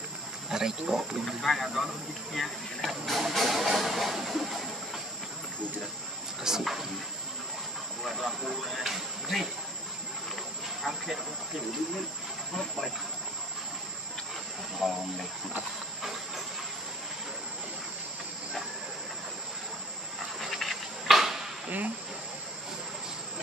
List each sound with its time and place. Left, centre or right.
0.5 s speech: centre
1.2 s speech: centre
6.4 s speech: centre
8.1 s speech: centre
12.5 s speech: centre
14.8 s speech: centre
20.3 s a sound: centre
21.6 s insect: right